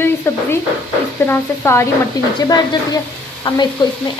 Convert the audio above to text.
सब्ज़ी इस तरह से सारी मट्टी नीचे बैठ जाती है। अब मैं इसको इसमें।